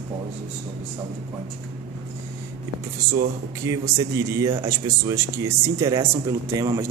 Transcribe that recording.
Simpósio sobre saúde quântica. E, professor, o que você diria às pessoas que se interessam pelo tema, mas